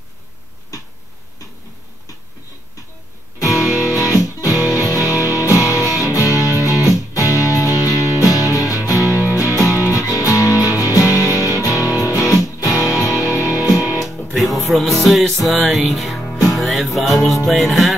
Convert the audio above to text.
People from the city slang, they've always been high.